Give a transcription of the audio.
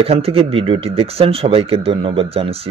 এখান থেকে ভিডিওটি দেখছেন সবাইকে ধন্যবাদ জানাচ্ছি।